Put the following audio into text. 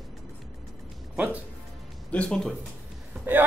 Quanto? 2.8. Eu